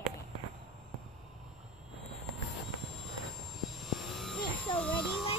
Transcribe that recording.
So ready?